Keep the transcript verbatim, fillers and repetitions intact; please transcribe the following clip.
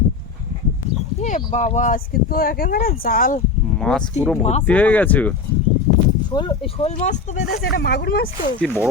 এ বাবা, আজকে তো একেবারে জাল মাছ পুরো ভর্তি হয়ে গেছে। শোল শোল মাছ তো বেঁধেছে, এটা মাগুর মাছ তো। কি বড়।